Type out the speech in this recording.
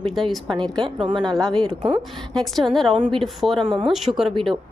Beat தான் use பண்ணியிருக்கேன். ரொம்ப நல்லாவே இருக்கும். நெக்ஸ்ட்டு வந்து ரவுண்ட் பீடு 4 mm சுகர் பீடும்.